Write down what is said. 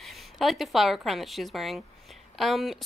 I like the flower crown that she's wearing.